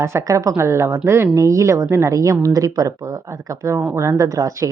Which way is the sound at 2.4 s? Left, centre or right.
Right.